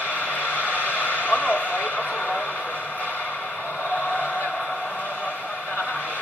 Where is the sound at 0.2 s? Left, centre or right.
Left.